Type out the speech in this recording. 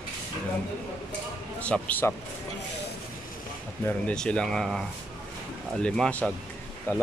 Ayan. Sapsap. At meron din silang alimasag.